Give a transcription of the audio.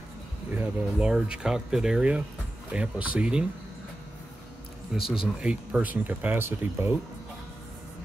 You have a large cockpit area, ample seating. This is an 8-person capacity boat.